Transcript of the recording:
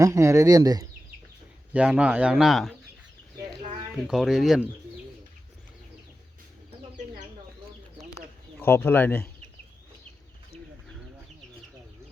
นะเรเดียนดิ ยางหน้า ยางหน้า เป็นของเรเดียน ขอบเท่าไหร่นี่